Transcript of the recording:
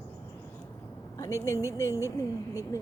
นิดนึงนิดนึงนิดนึงนิดนึง.